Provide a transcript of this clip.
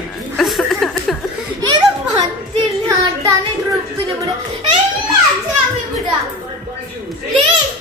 ഇത് പറ്റില്ല. ട്രിപ്പിന് വിടുക. എല്ലാ അച്ഛനും വിടുക. പ്ലീസ്.